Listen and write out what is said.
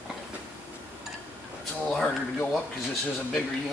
It's a little harder to go up because this is a bigger unit.